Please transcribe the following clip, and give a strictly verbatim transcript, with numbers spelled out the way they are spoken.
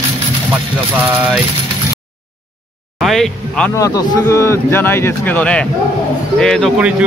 お待ちください。はい、あの後すぐじゃないですけどね、えー、残りじゅう。